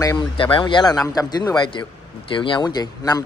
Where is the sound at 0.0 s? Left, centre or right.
Centre.